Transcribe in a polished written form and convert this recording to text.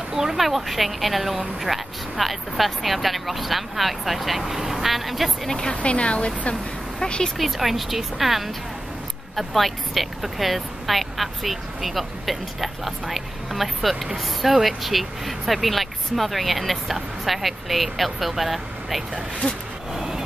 All of my washing in a laundrette. That is the first thing I've done in Rotterdam. How exciting. And I'm just in a cafe now with some freshly squeezed orange juice and a bite stick because I absolutely got bitten to death last night and my foot is so itchy, so I've been like smothering it in this stuff, so hopefully it'll feel better later.